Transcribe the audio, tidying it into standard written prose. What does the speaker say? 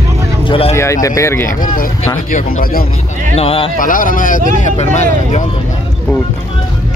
Yo la Sí, hay de pergue. ¿Ah? Iba a comprar yo, ¿no? No, ah. Palabra más tenía, pero más la vendió antes, ¿no? Puta.